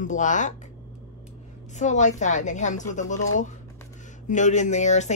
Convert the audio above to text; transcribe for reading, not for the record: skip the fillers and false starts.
Black. So I like that. And it comes with a little note in there saying